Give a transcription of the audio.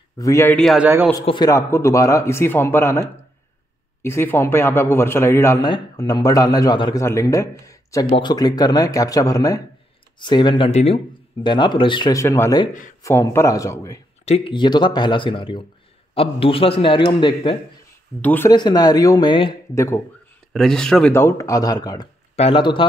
VID आ जाएगा, उसको फिर आपको दोबारा इसी फॉर्म पर आना है। इसी फॉर्म पे यहाँ पे आपको वर्चुअल ID डालना है, नंबर डालना है जो आधार के साथ लिंक्ड है, चेक बॉक्स को क्लिक करना है, कैप्चा भरना है, save and continue, then आप रजिस्ट्रेशन वाले फॉर्म पर आ जाओगे। ठीक, ये तो था पहला सिनेरियो। अब दूसरा सिनेरियो हम देखते हैं। दूसरे सिनेरियो में देखो, रजिस्टर विदाउट आधार कार्ड। पहला तो था।